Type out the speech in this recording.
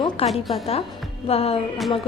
কারি পাতা বা আমাকে।